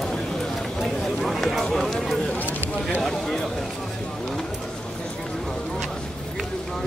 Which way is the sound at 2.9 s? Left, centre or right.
Centre.